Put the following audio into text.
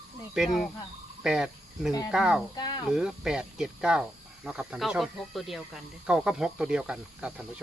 เป็น 819 หรือ 879 เนาะครับท่านผู้ชม 9 กับ 6 ตัวเดียวกันเด้อ 9 กับ 6 ตัวเดียวกันครับท่านผู้ชม